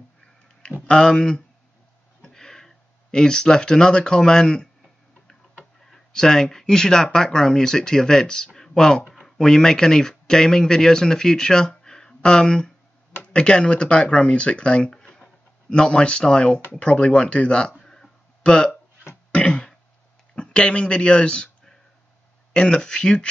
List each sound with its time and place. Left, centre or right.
0.8 s speech: centre
5.9 s speech: centre
8.5 s a sound: centre
9.4 s speech: centre
17.8 s a sound: centre
19.3 s throat clearing: left
20.3 s speech: left
22.5 s speech: centre